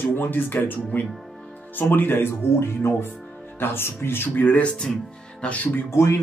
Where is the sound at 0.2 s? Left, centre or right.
Left.